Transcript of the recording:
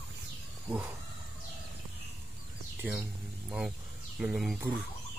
Dia mau menyembur.